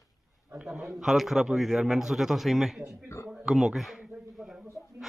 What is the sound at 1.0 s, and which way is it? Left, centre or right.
Speech, centre.